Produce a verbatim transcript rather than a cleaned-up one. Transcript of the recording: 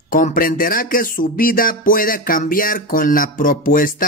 Comprenderá que su vida puede cambiar con la propuesta.